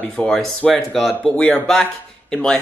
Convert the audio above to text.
Before, I swear to God. But we are back in my